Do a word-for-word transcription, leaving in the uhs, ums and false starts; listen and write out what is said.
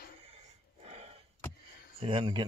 See that getting.